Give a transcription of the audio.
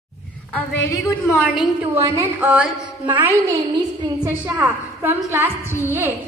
A very good morning to one and all. My name is Princess Shaha from class 3A.